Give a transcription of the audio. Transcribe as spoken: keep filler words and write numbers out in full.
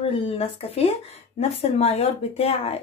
النسكافيه، نفس المعيار بتاع.